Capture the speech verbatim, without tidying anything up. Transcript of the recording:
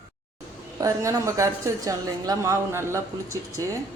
பாருங்கள், நம்ம கரைச்சி வச்சோம் இல்லைங்களா, மாவு நல்லா புளிச்சிடுச்சு.